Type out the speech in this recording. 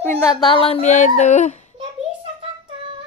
Minta tolong dia itu. Nggak bisa, Kakak.